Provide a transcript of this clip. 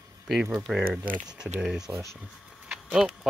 Be prepared. That's today's lesson. Oh,